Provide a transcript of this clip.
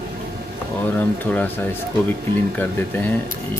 और हम थोड़ा सा इसको भी क्लीन कर देते हैं।